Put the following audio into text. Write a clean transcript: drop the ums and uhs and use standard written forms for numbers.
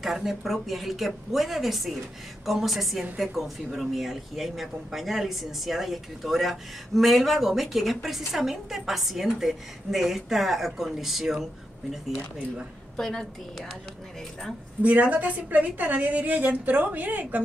Carne propia es el que puede decir cómo se siente con fibromialgia. Y me acompaña la licenciada y escritora Melba Gómez, quien es precisamente paciente de esta condición. Buenos días, Melba. Buenos días, Luz Nereida. Mirándote a simple vista, nadie diría, ya entró, miren.